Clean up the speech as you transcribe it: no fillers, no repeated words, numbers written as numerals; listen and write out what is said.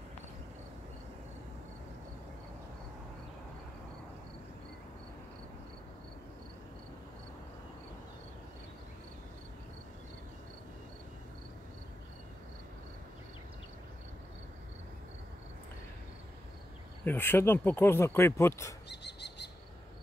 Još jednom po ko zna koji put.